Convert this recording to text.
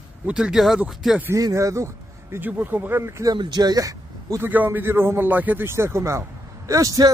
وتلقى هذوك التافهين هذوك يجيبوا لكم غير الكلام الجايح، وتلقاهم يديروا لهم اللايكات ويشتركوا معاهم.